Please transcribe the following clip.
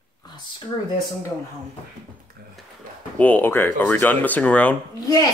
Oh, screw this, I'm going home. Whoa, okay, are we done messing around? Yes!